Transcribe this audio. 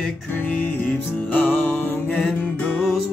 It creeps along and goes.